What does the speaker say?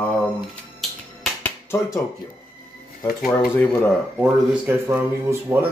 Toy Tokyo. That's where I was able to order this guy from. He was one of